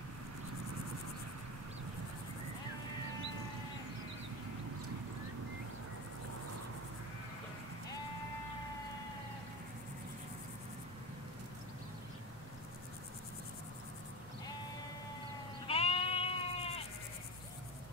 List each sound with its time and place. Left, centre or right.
15.6 s sheep: left